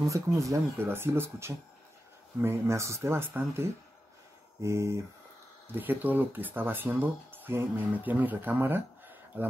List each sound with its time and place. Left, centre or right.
0.1 s speech: right
0.7 s speech: right
5.8 s speech: right